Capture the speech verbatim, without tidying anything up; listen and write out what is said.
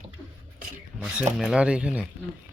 মাছের মেলা রে এখানে।